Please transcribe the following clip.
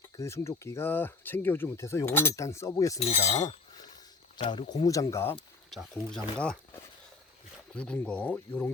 그 충족기가 챙겨오지 못해서 요걸로 일단 써보겠습니다. 자, 그리고 고무장갑. 자, 고무장갑 굵은 거 요런.